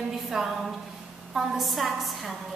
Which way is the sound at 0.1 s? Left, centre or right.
Centre.